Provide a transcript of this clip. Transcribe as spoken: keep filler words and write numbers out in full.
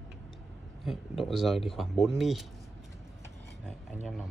Đấy, độ rời thì khoảng bốn ni. Đấy, anh em nào.